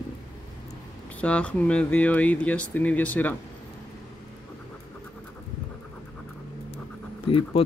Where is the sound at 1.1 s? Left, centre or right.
Centre.